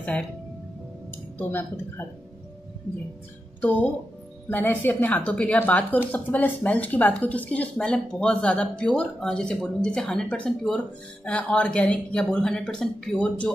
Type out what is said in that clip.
है तो मैं आपको दिखा ये। तो मैंने इसे अपने हाथों पे लिया। बात करूँ सबसे पहले स्मेल की बात करूँ तो उसकी जो स्मेल है बहुत ज़्यादा प्योर, जैसे बोलूँ जैसे 100% प्योर ऑर्गेनिक या बोलूँ 100% प्योर जो।